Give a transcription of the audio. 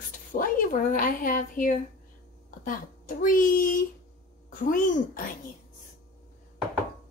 Flavor, I have here about 3 green onions.